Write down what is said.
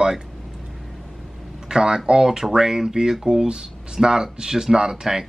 Like kind of like all-terrain vehicles. It's just not a tank.